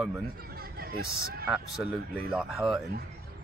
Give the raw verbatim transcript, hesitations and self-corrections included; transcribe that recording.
Moment, it's absolutely like hurting.